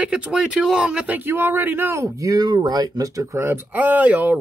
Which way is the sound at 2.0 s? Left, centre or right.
Right.